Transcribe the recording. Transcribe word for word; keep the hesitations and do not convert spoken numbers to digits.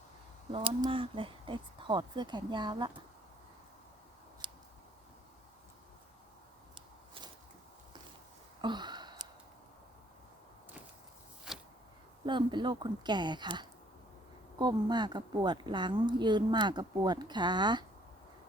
ร้อนมากเลย ได้ถอดเสื้อแขนยาวละ เริ่มเป็นโรคคนแก่ค่ะ ก้มมากก็ปวดหลัง ยืนมากก็ปวดขา